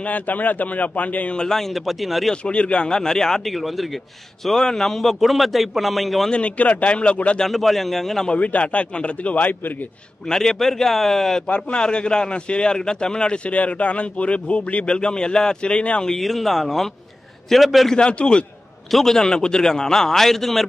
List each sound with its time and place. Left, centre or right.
0.0 s speech: left
1.3 s a man's voice: centre
1.6 s a man's voice: centre
2.4 s speech: left
3.0 s a man's voice: centre
6.3 s speech: left
7.3 s a man's voice: centre
8.3 s speech: left
10.2 s a man's voice: centre
11.4 s speech: left
16.1 s a man's voice: centre
17.8 s speech: centre
18.9 s a man's voice: centre
19.1 s a man's voice: centre